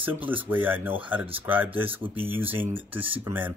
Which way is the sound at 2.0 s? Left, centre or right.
Right.